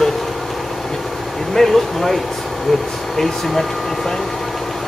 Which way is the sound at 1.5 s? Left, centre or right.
Centre.